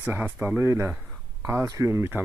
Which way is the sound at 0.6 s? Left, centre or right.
Right.